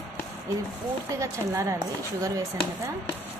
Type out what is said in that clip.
ఇది పూర్తిగా చల్లారాలి. షుగర్ వేసాను కదా.